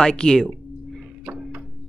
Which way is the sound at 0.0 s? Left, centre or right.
Centre.